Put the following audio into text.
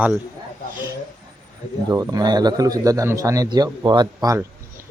ભાલ. જો તમે લખેલું છે દાદાનું સાનિધ્ય ભોળાદ ભાલ.